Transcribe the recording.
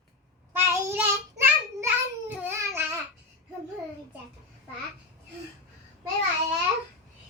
ไปเลยนั่นนั่นเนื้ออะไร มือจะปะ ไม่ไหวแล้ว